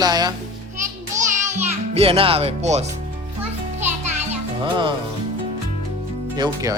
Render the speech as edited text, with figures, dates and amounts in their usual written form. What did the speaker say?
આયા? બે ના આવે, પોસ. હા, એવું કહેવાય.